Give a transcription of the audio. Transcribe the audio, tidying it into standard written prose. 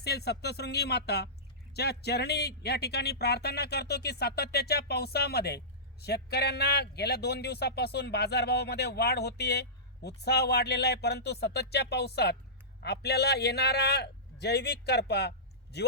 असेल सप्तशृंगी माता च्या चरणी या ठिकाणी प्रार्थना करतो की सातत्याच्या पावसामध्ये शेतकऱ्यांना गेल्या 2 दिवसापासून बाजारभावामध्ये वाढ होतीये, उत्साह वाढलेला आहे, परंतु सततच्या पावसात आपल्याला येणारा जैविक करपा.